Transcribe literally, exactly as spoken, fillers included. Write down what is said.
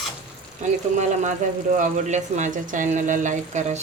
आणि तुम्हाला माझा व्हिडिओ आवडल्यास माझ्या चॅनलला लाईक करा.